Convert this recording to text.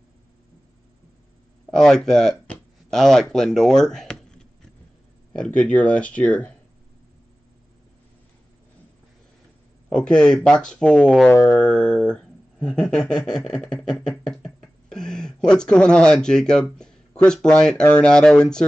I like that. I like Lindor. Had a good year last year. Okay, box 4. What's going on, Jacob? Chris Bryant, Arenado insert.